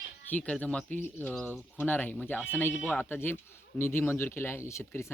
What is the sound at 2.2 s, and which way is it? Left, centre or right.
Speech, left.